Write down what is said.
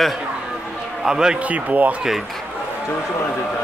I'm gonna keep walking. Do what you want to do.